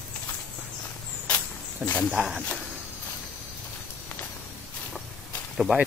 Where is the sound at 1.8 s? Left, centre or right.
Centre.